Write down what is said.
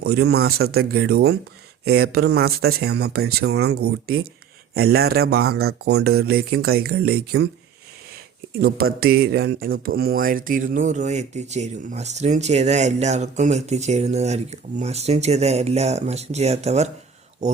ഒരു മാസത്തെ ഗഡുവും ഏപ്രിൽ മാസത്തെ ക്ഷേമ പെൻഷനുകളും കൂട്ടി എല്ലാവരുടെ ബാങ്ക് അക്കൗണ്ടുകളിലേക്കും കൈകളിലേക്കും 32 3200 രൂപ എത്തിച്ചേരും. മസ്റ്ററിങ് ചെയ്ത എല്ലാവർക്കും എത്തിച്ചേരുന്നതായിരിക്കും. മസ്റ്ററിങ് ചെയ്യാത്തവർ.